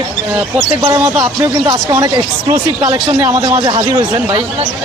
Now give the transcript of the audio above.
প্রত্যেকবারের মতো আপনিও কিন্তু আজকে অনেক এক্সক্লুসিভ কালেকশন নিয়ে আমাদের মাঝে হাজির হয়েছেন ভাই।